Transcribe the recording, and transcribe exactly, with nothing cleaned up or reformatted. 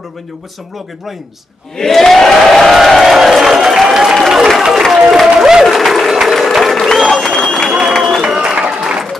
You with some rugged rhymes. Yeah!